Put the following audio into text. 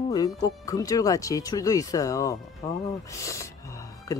여기 꼭 금줄같이 줄도 있어요. 근데.